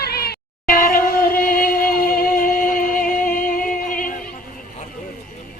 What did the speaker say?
রে।